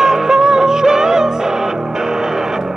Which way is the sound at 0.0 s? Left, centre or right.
Centre.